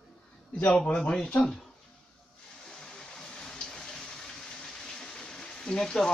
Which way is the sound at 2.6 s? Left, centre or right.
Centre.